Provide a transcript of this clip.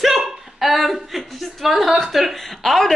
Zo, dus Twan achter oude.